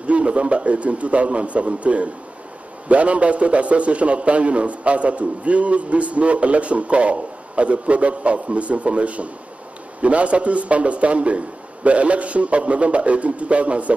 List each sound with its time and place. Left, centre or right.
0.0 s a man's voice: right